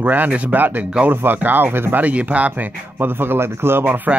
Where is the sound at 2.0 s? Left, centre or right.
Right.